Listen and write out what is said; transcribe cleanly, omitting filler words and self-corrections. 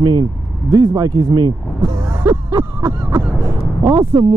Mean. This bike is mean. Awesome.